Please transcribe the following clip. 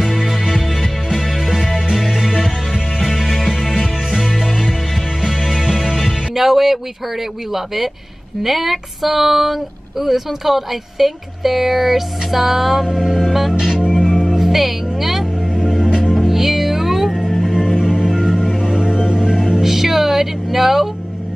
Know it, we've heard it, we love it. Next song. Ooh, this one's called I Think There's Something You Should Know.